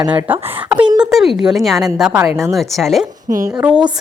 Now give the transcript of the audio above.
കേട്ടോ. അപ്പോൾ ഇന്നത്തെ വീഡിയോയിൽ ഞാൻ എന്താ പറയണതെന്ന് വെച്ചാൽ, റോസ്.